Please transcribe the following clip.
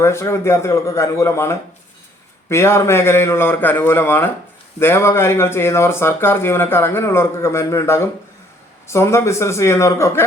ഗവേഷക വിദ്യാർത്ഥികൾക്കൊക്കെ അനുകൂലമാണ്. PR മേഖലയിലുള്ളവർക്ക് അനുകൂലമാണ്. ദേവകാര്യങ്ങൾ ചെയ്യുന്നവർ, സർക്കാർ ജീവനക്കാർ, അങ്ങനെയുള്ളവർക്കൊക്കെ മേന്മയുണ്ടാകും. സ്വന്തം ബിസിനസ് ചെയ്യുന്നവർക്കൊക്കെ.